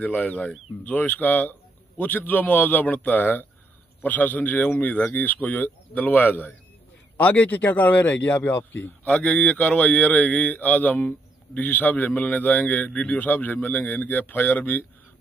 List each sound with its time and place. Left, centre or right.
0.0 s speech: left
8.5 s a man's voice: left
9.0 s speech: left
13.2 s speech: left